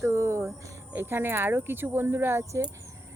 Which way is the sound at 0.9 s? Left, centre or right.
Right.